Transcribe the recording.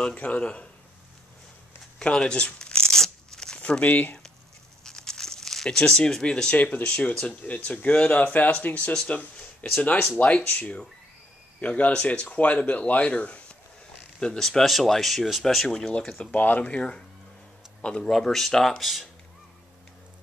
Kind of just, for me, it just seems to be the shape of the shoe. It's a good fastening system. It's a nice light shoe. You know, I've got to say it's quite a bit lighter than the Specialized shoe, especially when you look at the bottom here on the rubber stops.